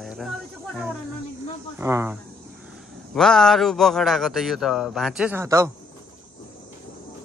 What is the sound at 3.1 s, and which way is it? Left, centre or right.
Speech, centre.